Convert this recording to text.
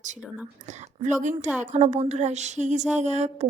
ছিল না। ভ্লগিংটা এখনও বন্ধুরা সেই জায়গায়।